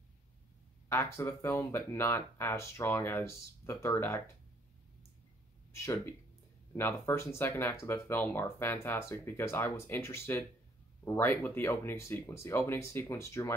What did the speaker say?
acts of the film, but not as strong as the third act should be. Now, the first and second acts of the film are fantastic because I was interested right with the opening sequence. The opening sequence drew my